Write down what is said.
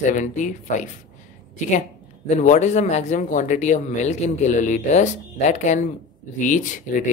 75, ठीक है। Then what is the maximum quantity of milk in kilolitres that can reach retail?